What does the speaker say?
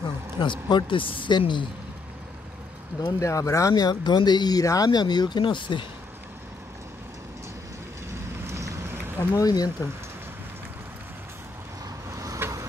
Transporte Seni. ¿Dónde irá mi amigo? Que no sé. Está en movimiento.